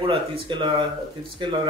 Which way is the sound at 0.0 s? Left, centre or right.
Right.